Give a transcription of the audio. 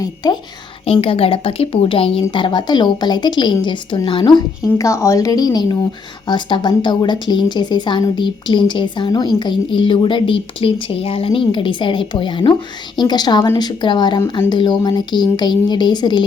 అయితే ఇంకా గడపకి పూజ అయిన తర్వాత లోపలైతే క్లీన్ చేస్తున్నాను. ఇంకా ఆల్రెడీ నేను స్టవ్ అంతా కూడా క్లీన్ చేసేసాను, డీప్ క్లీన్ చేశాను. ఇంకా ఇల్లు కూడా డీప్ క్లీన్ చేయాలని ఇంకా డిసైడ్ అయిపోయాను. ఇంకా శ్రావణ శుక్రవారం, అందులో మనకి ఇంకా ఇన్ని డేస్.